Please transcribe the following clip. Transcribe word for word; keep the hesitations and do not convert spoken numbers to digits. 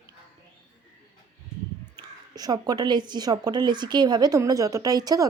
সবকটা লেচি সবকটা লেচিকে এভাবে তোমরা যতটা ইচ্ছা।